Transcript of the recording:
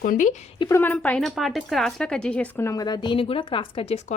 ఇప్పుడు మనం పైన పార్ట్ క్రాస్లా కట్ చేసేసుకున్నాం కదా, దీన్ని కూడా క్రాస్ కట్ చేసుకోవాలి.